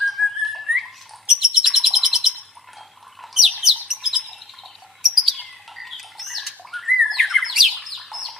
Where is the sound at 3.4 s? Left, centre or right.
Centre.